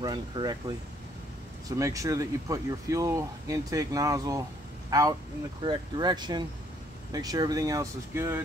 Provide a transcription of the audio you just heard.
Run correctly. So make sure that you put your fuel intake nozzle out in the correct direction. Make sure everything else is good.